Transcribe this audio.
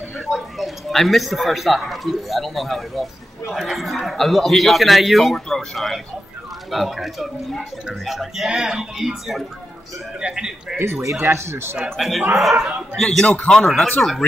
I missed the first stock completely. I don't know how he lost. I was looking at you. Forward throw shine. Okay. That makes sense. His wave dashes are so clean. Yeah, you know, Connor, that's a